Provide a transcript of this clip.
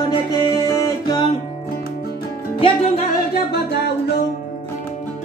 Ndete jong. Teddungal Debba Gawlo.